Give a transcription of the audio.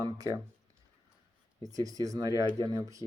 І ці всі знаряддя необхідні.